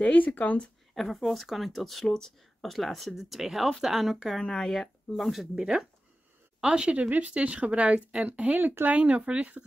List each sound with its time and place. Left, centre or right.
0.0 s speech: left
0.9 s a woman's voice: centre
4.4 s speech: centre
5.6 s a woman's voice: centre